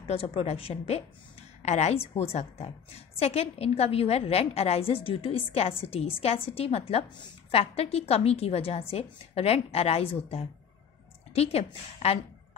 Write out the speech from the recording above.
Of production पे arise हो सकता है। सेकेंड इनका व्यू है rent arises due to scarcity. Scarcity मतलब फैक्टर की कमी की वजह से रेंट अराइज होता है, ठीक है। एंड